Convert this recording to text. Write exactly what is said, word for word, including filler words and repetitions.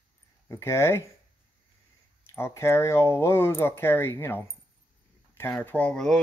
Okay. I'll carry all those. I'll carry, you know, ten or twelve of those.